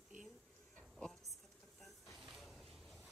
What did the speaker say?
तेल और इसका पत्ता।